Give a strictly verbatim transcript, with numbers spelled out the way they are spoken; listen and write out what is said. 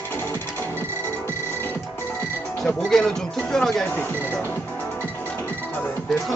제가 목에는 좀 특별하게 할 수 있습니다. 자, 네, 내.